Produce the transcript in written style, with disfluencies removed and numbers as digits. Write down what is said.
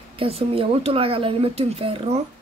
Che assomiglia molto alla l'elmetto in ferro.